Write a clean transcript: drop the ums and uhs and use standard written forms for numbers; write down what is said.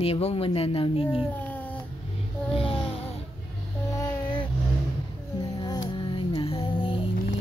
Bo mo na nao nini. Na, na, ni, ni.